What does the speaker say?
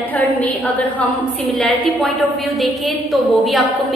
Method में अगर हम similarity point of view देखें तो वो भी आपको।